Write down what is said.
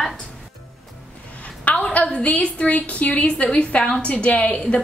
Out of these three cuties that we found today, the